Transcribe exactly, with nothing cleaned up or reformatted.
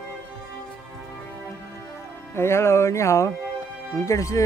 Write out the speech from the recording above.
哎，Hello，你好，我们这里是。